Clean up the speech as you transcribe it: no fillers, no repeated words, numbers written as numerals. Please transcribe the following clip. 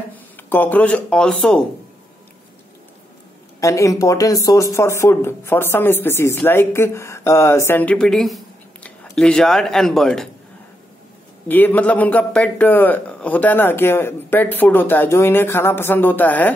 Cockroach also an important source for food for some species like centipede, lizard and bird. ये मतलब उनका पेट होता है ना, कि पेट फूड होता है जो इन्हें खाना पसंद होता है।